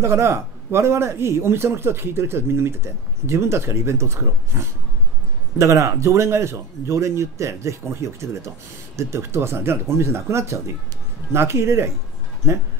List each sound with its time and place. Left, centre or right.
0.0 s a man's voice: right